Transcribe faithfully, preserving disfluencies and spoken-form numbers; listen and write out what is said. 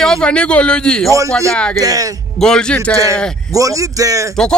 Jehova ni golo ji, ok Gol ji wadagi. te. Gol ji te. Gol ji te. To.